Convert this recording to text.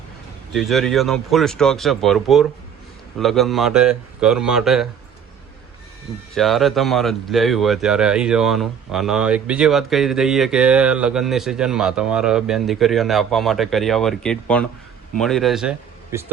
તિજોરીઓનો ફૂલ stock છે ભરપૂર. લગ્ન માટે, ઘર માટે, જ્યારે તમારે લેવી હોય ત્યારે આવી જવાનું. અને એક બીજી વાત કહી દઈએ કે લગ્નની સિઝનમાં તમારા બેન દીકરીઓને આપવા માટે કરિયાવર કીટ પણ મળી રહેશે.